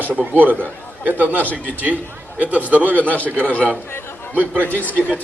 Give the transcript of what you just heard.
Нашего города. Это в наших детей, это в здоровье наших горожан. Мы практически хотим.